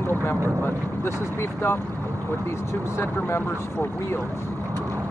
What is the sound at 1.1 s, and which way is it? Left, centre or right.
Speech, left.